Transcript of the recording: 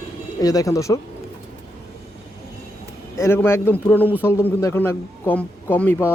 এই যে দেখেন দর্শক, এরকম একদম পুরনো মুসালদম কিন্তু এখন কমই পাওয়া।